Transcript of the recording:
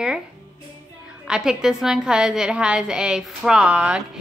I picked this one because it has a frog.